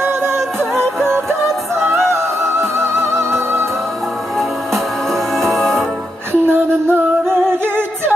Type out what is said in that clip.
안 될 것 같아. 나는 너를 기다려.